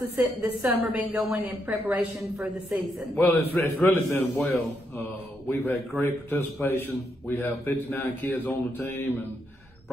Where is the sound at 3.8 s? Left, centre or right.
Left.